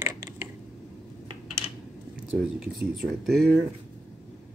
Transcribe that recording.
So as you can see, it's right there.